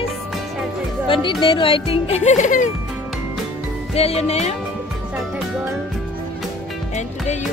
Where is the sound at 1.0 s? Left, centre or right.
Left.